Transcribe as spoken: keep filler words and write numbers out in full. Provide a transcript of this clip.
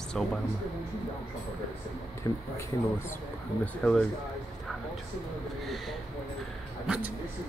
Obama, Tim Candless, Miss Hillary. What?